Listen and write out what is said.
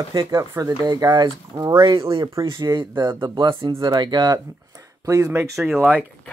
Pick up for the day, guys. Greatly appreciate the blessings that I got. Please make sure you like,